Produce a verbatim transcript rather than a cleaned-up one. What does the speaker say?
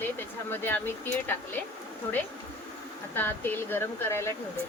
त्याच्यामध्ये आम्ही तीळ टाकले थोडे. आता तेल गरम करायला ठेवले.